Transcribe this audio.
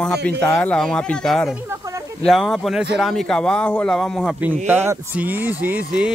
Vamos a pintar, la vamos a pintar. Le vamos a poner cerámica abajo, la vamos a pintar. Sí, sí, sí.